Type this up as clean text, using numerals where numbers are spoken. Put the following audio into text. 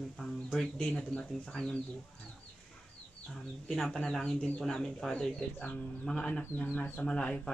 Pang birthday na dumating sa kanyang buhay. Pinapanalangin din po namin, Father God, ang mga anak niyang nasa malayo,